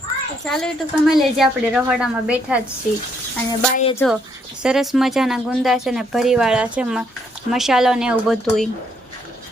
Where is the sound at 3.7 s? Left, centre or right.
Left.